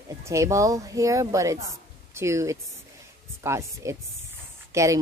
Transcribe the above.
A table here, but it's getting